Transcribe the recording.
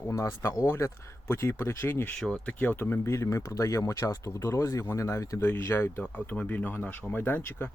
У нас на огляд по тій причині, що такі автомобілі ми продаємо часто в дорозі, вони навіть не доїжджають до автомобільного нашого майданчика.